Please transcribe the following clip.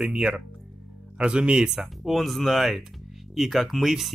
Мер. Разумеется, он знает, и как мы все.